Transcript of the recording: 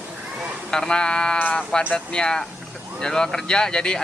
Karena padatnya jadwal kerja, jadi.